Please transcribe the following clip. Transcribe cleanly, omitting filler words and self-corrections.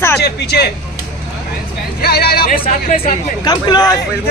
पीछे पीछे। साथ में, साथ में। Come close.